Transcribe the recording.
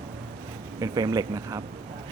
เป็นเฟรมเหล็กนะครับ